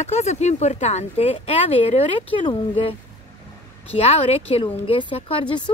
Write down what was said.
La cosa più importante è avere orecchie lunghe. Chi ha orecchie lunghe si accorge